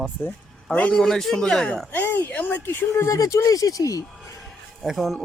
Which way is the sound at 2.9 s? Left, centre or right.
Left.